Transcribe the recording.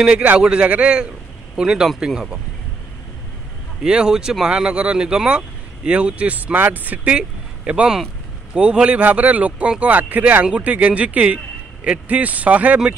ନେଇକରି ଆଉ ଗୋଟେ ଜାଗାରେ ପୁଣି ଡମ୍ପିଂ ହେବ। ଇଏ ହେଉଛି ମହାନଗର ନିଗମ, ଇଏ ହେଉଛି ସ୍ମାର୍ଟ ସିଟି। ଏବଂ କେଉଁଭଳି ଭାବରେ ଲୋକଙ୍କ ଆଖିରେ ଆଙ୍ଗୁଠି ଗେଞ୍ଜିକି ଏଠି 100 ମିଟର।